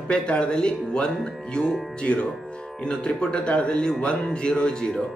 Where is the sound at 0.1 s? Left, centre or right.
Left.